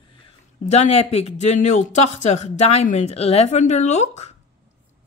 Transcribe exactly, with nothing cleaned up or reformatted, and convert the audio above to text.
Dan heb ik de nul tachtig Diamond Lavender Look.